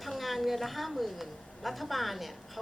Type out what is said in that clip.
ทำงานเดือนละ50,000รัฐบาลเนี่ยเขา